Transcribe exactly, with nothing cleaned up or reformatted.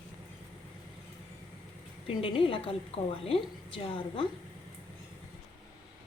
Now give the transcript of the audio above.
పిండిని ఇలా కలుపుకోవాలి జారుగా.